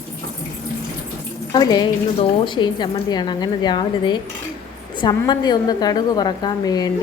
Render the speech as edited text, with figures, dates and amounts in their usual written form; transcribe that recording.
രാവിലെ ഇന്ന് ദോശയും ചമ്മന്തിയാണ്. അങ്ങനെ രാവിലെ ചമ്മന്തി ഒന്ന് കടുക് വറക്കാൻ വേണ്ടി.